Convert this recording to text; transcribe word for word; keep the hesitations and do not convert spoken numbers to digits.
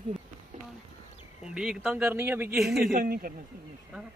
हुंडी एक तंग करनी है मिगी। नहीं, तंग नहीं करना।